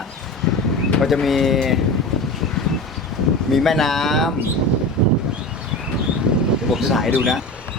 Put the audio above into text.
ก็จะมีแม่น้ำ เดี๋ยวผมจะถ่ายให้ดูนะ